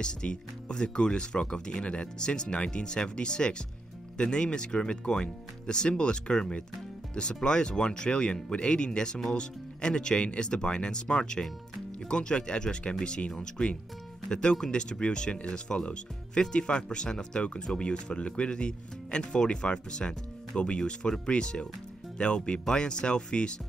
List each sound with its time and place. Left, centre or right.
0.0 s speech: left
7.4 s speech: left